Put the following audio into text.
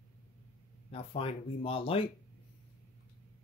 Now find WeMod Lite.